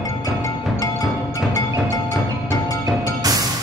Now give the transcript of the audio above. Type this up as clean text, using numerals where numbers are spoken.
(no speech)